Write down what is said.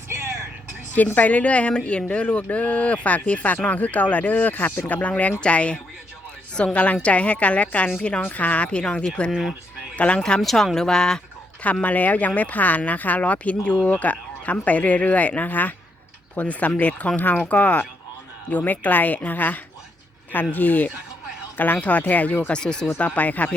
กินไปเรื่อยๆให้มันอิ่มเด้อลูกเด้อฝากพี่ฝากน้องคือเก่าละเด้อค่ะ เป็นกำลังแรงใจ ส่งกำลังใจให้กันและกันพี่น้องขาพี่น้องที่เพิ่นกำลังทำช่องหรือว่าทำมาแล้วยังไม่ผ่านนะคะรอพินอยู่ก็ทำไปเรื่อยๆนะคะ ผลสำเร็จของเฮาก็อยู่ไม่ไกลนะคะ ทันทีกำลังท้อแท้อยู่กับสู้ๆต่อไปค่ะ